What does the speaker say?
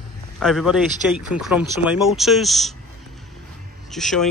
Hi everybody, it's Jake from Crompton Way Motors. Just showing